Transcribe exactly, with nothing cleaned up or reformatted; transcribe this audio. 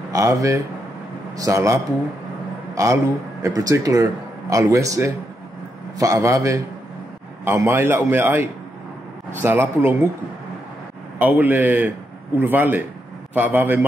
Ave, Salapu, Alu, in particular, Aluese, Fa'avave, Aumai la'u mea'ai, Salapu lou gutu, Aua le uluvale, faavave.